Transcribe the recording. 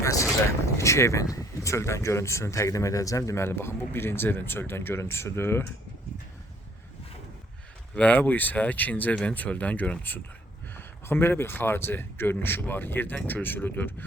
Mən sizə iki evin çöldən görüntüsünü təqdim edəcəm. Deməli, baxın, bu birinci evin çöldən görüntüsüdür. Və bu isə ikinci evin çöldən görüntüsüdür. Baxın, belə bir xarici görünüşü var. Yerdən kürsülüdür.